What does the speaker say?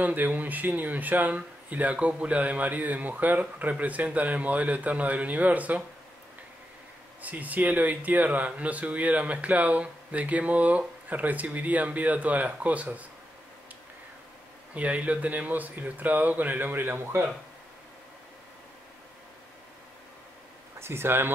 De un yin y un yang y la cópula de marido y mujer representan el modelo eterno del universo. Si cielo y tierra no se hubieran mezclado, ¿de qué modo recibirían vida todas las cosas? Y ahí lo tenemos ilustrado con el hombre y la mujer. Si sabemos